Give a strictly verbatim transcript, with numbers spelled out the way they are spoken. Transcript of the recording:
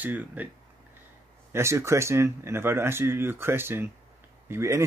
You like ask you a question, and if I don't answer your question, it can be any.